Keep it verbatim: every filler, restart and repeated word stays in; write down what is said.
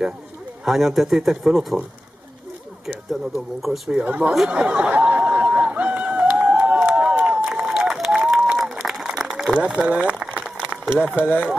Hányan tettétek föl otthon? Ketten a Domonkos fiammal. Lefele, lefele.